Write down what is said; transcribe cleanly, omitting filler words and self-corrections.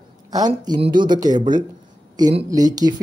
and into the cable in leaky.